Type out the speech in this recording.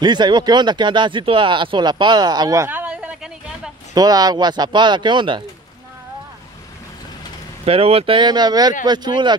Lisa, ¿y vos qué onda? ¿Qué andás así toda asolapada, agua? Brava, dice la Kenny que anda. Toda aguazapada, ¿qué onda? Nada. Pero volteeme a ver, pues, chula,